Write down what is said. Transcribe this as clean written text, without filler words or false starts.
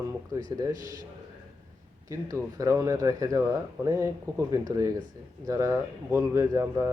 মুক্ত হয়েছে দেশ, কিন্তু ফেরাউনের রেখে যাওয়া অনেক কুকুর কিন্তু রয়ে গেছে, যারা বলবে যে আমরা।